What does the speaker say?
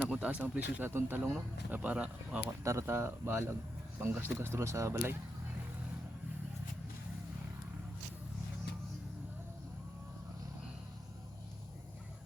Kung taas ang presyo sa atong talong, no, para makakwarta ta balag panggasto-gasto sa balay.